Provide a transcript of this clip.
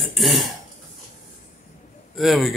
There we go.